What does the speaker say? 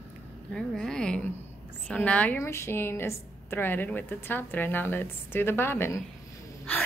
All right. So now your machine is threaded with the top thread. Now let's do the bobbin.